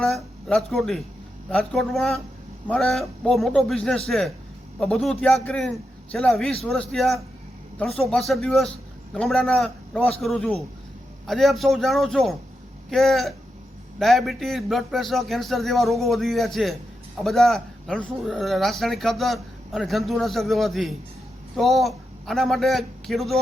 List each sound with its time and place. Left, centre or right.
0.0 s a man's voice: centre